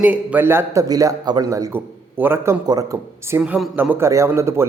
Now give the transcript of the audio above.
വല്ലാത്ത വില അവൾ നൽകും. ഉറക്കം കുറക്കും. സിംഹം നമുക്കറിയാവുന്നതുപോലെ.